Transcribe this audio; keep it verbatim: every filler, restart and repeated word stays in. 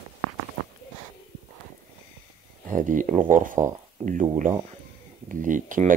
هذه الغرفة الأولى اللي كما.